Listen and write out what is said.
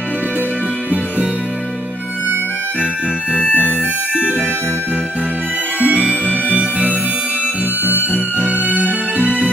(no speech)